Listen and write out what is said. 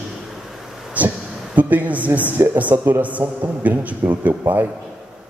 Se tu tens essa adoração tão grande pelo teu pai,